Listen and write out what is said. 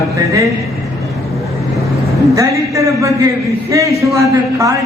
ಆಗ್ತದೆ. ದಲಿತರ ಬಗ್ಗೆ ವಿಶೇಷವಾದ ಕಾಳಜಿ.